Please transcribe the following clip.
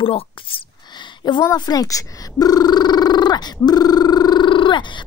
Brox. Eu vou na frente.